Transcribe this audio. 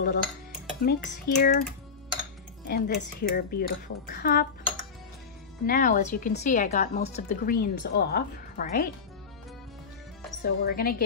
Little mix here in this here beautiful cup. Now, as you can see, I got most of the greens off, right? So we're gonna